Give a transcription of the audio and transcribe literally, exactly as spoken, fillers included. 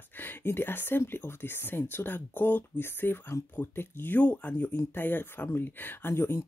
In the assembly of the saints, so that God will save and protect you and your entire family and your entire.